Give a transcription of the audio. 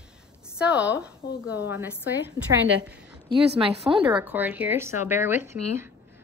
So we'll go on this way. I'm trying to use my phone to record here, so bear with me.